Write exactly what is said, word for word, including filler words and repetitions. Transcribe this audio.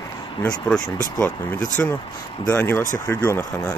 Между прочим, бесплатную медицину. Да, не во всех регионах она.